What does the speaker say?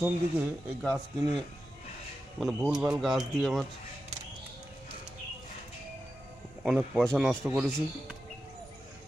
প্রথম দিকে এই গাছ কিনে মানে ভুলভাল গাছ দিয়ে আমার অনেক পয়সা নষ্ট করেছি।